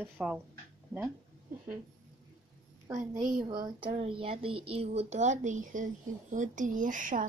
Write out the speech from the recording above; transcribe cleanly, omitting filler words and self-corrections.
Тефал, да? Угу. Они его трояды и удады и.